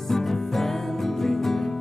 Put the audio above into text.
Friendly.